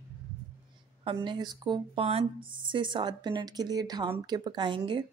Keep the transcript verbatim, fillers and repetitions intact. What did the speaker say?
हमने इसको पाँच से सात मिनट के लिए ढाँप के पकाएंगे।